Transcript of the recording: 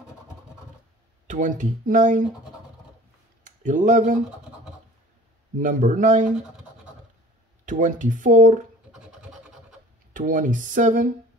29, 11, number 9, 24, 27.